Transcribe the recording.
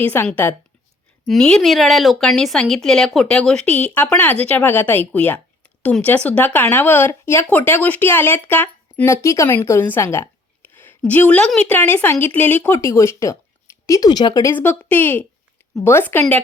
सांगतात. निरनिराळ्या लोकांनी सांगितलेल्या खोट्या गोष्टी आपण आजच्या भागात ऐकूया. तुमच्यासुद्धा कानावर या खोट्या गोष्टी आल्यात का? नक्की कमेंट करून सांगा. जिवलग मित्राने सांगितलेली खोटी गोष्ट. ती तुझ्याकडेच बघते. बस.